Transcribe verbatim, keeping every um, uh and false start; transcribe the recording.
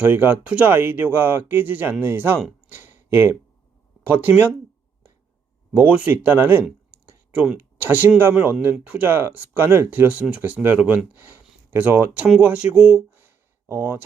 저희가 투자 아이디어가 깨지지 않는 이상, 예, 버티면 먹을 수 있다라는 좀 자신감을 얻는 투자 습관을 들였으면 좋겠습니다, 여러분. 그래서 참고하시고 어,